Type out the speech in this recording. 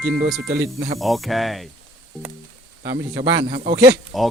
กินโดยสุจริตนะครับ Okay. ตามวิถีชาวบ้านนะครับ โอเค